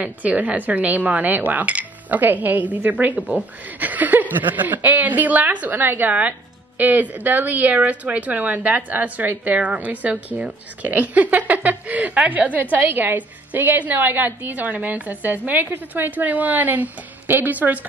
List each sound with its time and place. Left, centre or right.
0.0 s a woman's voice: right